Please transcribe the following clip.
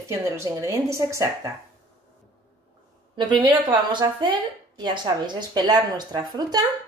De los ingredientes exacta. Lo primero que vamos a hacer, ya sabéis, es pelar nuestra fruta.